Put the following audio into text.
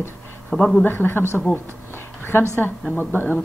فبرضه داخله 5 فولت. الخمسة لما.